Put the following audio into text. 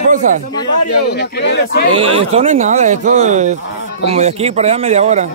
Esposa. Esto no es nada, esto es como de aquí para allá media hora.